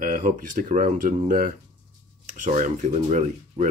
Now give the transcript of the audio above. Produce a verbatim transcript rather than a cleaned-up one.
I uh, hope you stick around, and uh, sorry, I'm feeling really, really